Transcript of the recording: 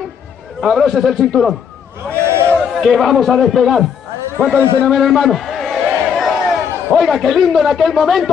Abróchese el cinturón, que vamos a despegar. ¿Cuántos dicen amén, hermano? Oiga, qué lindo en aquel momento.